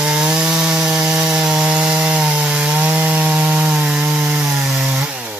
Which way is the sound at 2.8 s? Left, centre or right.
Right.